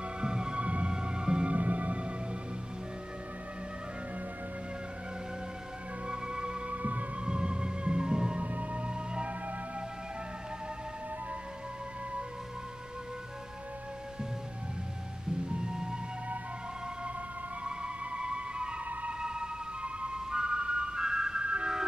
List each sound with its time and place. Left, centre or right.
0.2 s music: centre
6.0 s organ: centre
6.7 s music: right
7.2 s music: centre
8.4 s music: right
15.4 s music: centre
17.6 s music: centre